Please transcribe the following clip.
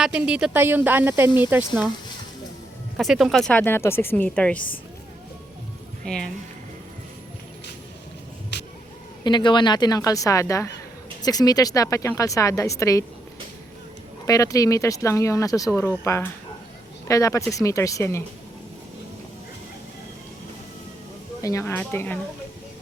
Natin dito tayo yung daan na 10 meters, no? Kasi itong kalsada na to, 6 meters. Ayan. Pinagawa natin ng kalsada. 6 meters dapat yung kalsada, straight. Pero 3 meters lang yung nasusuro pa. Pero dapat 6 meters yan eh. Yan yung ating ano.